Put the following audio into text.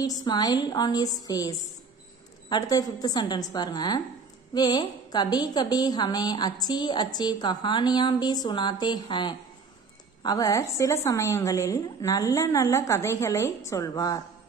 Smile on his face. அடுத்த fifth sentence பாருங்க. வே கபி கபி ஹமே அச்சி அச்சி கஹானியாம் பி சுனாத்தே ஹை. அவர் சில சமயங்களில் நல்ல நல்ல கதைகளை சொல்வார்.